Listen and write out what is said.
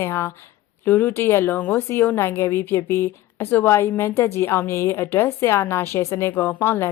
ဟာလူထုတရပ်လုံးကိုစည်းရုံးနိုင်ခဲ့ပြီးဖြစ်ပြီးအဆိုပါရည်မှန်းချက်ကြီးအောင်မြင်ရေးအတွက်စစ်အာဏာရှင်စနစ်ကိုမှောက်လန်။